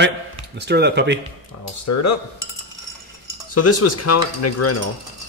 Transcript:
All right, let's stir that puppy. I'll stir it up. So this was Count Negreanu.